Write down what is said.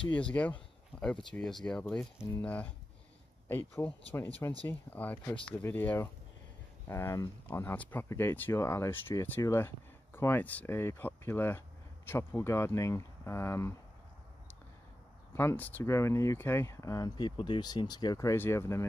2 years ago, over 2 years ago I believe, in April 2020, I posted a video on how to propagate your Aloe striatula, quite a popular tropical gardening plant to grow in the UK, and people do seem to go crazy over them.